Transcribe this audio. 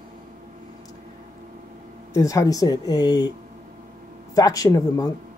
Is, how do you say it, a faction of the monk.